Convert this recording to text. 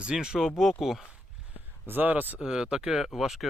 З іншого боку, зараз таке важке.